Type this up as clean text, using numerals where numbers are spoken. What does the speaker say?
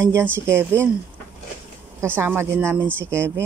Nandyan si Kevin. Kasama din namin si Kevin.